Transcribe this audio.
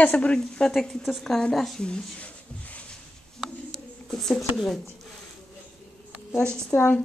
Já se budu dívat, jak ty to skládáš, víš? Tak se předveď. Další stránku.